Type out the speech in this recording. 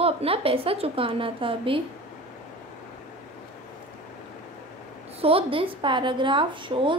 अपना पैसा चुकाना था अभी। So this paragraph shows